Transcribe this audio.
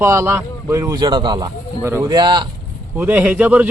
आला, बैल उजेडात आला. बरोबर. उद्या उद्या ह्याच्यावर.